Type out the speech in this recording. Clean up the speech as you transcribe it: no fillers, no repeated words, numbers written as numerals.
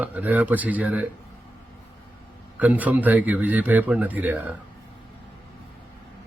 રહ્યા પછી જ્યારે કન્ફર્મ થાય કે વિજયભાઈ પણ નથી રહ્યા.